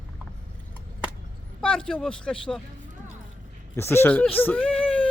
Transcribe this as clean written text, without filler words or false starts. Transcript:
Партия шла. И слышали.